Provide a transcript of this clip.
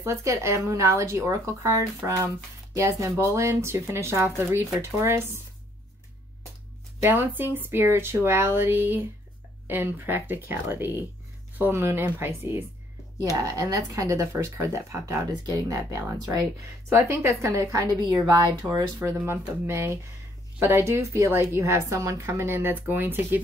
Let's get a Moonology Oracle card from Yasmin Boland to finish off the read for Taurus. Balancing spirituality and practicality. Full moon in Pisces. Yeah, and that's kind of the first card that popped out, is getting that balance, right? So I think that's going to kind of be your vibe, Taurus, for the month of May. But I do feel like you have someone coming in that's going to give